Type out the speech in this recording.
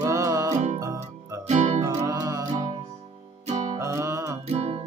Oh, oh, oh, oh, oh.